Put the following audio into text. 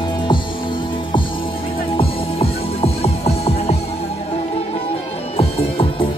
(no speech)